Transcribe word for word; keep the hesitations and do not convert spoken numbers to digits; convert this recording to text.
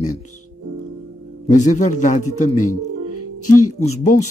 Mas é verdade também que os bons